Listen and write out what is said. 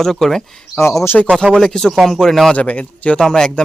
যোগাযোগ করবেন। অবশ্যই কথা বলে কিছু কম করে নেওয়া যাবে, যেহেতু আমরা একদম।